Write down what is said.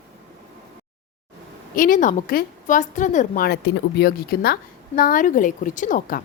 ഇനി നമുക്ക് വസ്ത്രനിർമ്മാണത്തിന് ഉപയോഗിക്കുന്ന നാരുകളെക്കുറിച്ച് നോക്കാം.